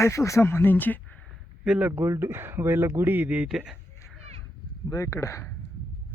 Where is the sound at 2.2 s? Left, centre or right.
Right.